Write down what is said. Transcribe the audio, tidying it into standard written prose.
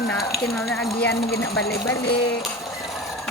Na, kinahanglan agyan mo gid na bali-bali.